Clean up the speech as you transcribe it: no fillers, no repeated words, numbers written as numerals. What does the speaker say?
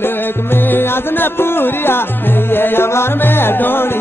में आसन पूरिया नहीं ये अमर में।